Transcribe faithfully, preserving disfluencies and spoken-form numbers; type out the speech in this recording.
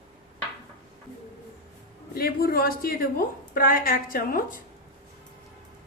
লেবুর রস দিয়ে দেবো প্রায় এক চামচ।